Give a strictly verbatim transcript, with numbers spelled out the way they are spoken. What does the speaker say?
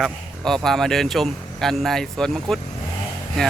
ครับก็พามาเดินชมกันในสวนมังคุด เนี่ย